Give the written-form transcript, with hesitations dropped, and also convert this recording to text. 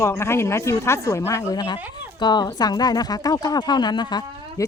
อกนะคะ เห็นไหมทิวทัศน์สวยมากเลยนะคะ ก็สั่งได้นะคะ 99 เท่านั้นนะคะเดี๋ยว